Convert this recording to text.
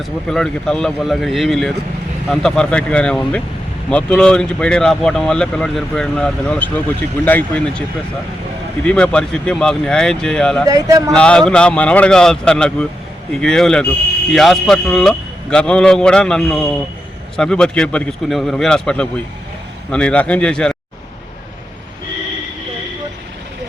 పిల్లోడికి తలలో బొల్ల కానీ ఏమీ లేదు, అంతా పర్ఫెక్ట్గానే ఉంది. మత్తులో నుంచి బయటకు రాకపోవడం వల్ల పిల్లోడు చనిపోయాడు. దానివల్ల స్ట్రోక్ వచ్చి గుండె ఆగిపోయిందని చెప్పారు సార్. ఇది మా పరిస్థితి. మాకు న్యాయం చేయాలా? నాకు నా మనవడు కావాలి సార్. నాకు ఇక ఏం లేదు. ఈ హాస్పిటల్లో గతంలో కూడా నన్ను చంపి బతికించుకునే వేరే హాస్పిటల్కి పోయి నన్ను ఈ రకం చేశారు.